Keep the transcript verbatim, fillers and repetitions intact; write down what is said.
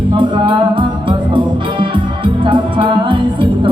เอารักมาส่ง จากชายซื่อตรง